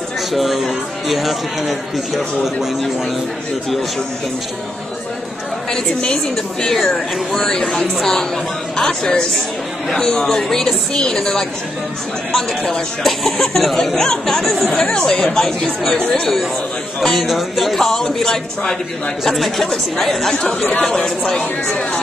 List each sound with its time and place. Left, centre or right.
0.3 s speech: centre
6.8 s speech: centre
14.8 s speech: centre
17.0 s speech: centre
19.2 s speech: centre